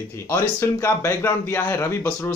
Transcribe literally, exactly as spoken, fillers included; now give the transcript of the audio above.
थी। और इस फिल्म का बैकग्राउंड दिया है रवि बसरूर।